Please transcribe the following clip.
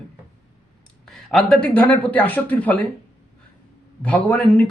আধ্যাত্মিক ধনের প্রতি আসক্তির ফলে ভগবানের।